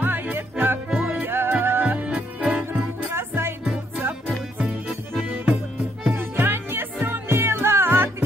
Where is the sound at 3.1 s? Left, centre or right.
Right.